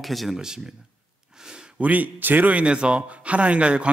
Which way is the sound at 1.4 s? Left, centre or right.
Centre.